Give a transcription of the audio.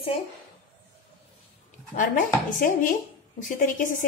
और मैं इसे भी उसी तरीके से।